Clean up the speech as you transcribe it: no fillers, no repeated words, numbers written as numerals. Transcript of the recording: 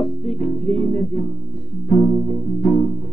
Plastikktrynet ditt.